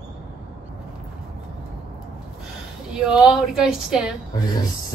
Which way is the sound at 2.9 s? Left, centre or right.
Centre.